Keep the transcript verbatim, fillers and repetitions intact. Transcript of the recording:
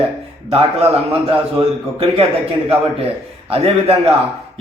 దాఖలాలు హనుమంతరావు చౌదరికి ఒక్కరికే దక్కింది కాబట్టి అదేవిధంగా.